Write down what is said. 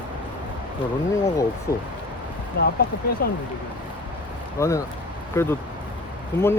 나 런닝화가 없어. 나 아빠 거 뺏어왔는데. 나는 그래도 부모님.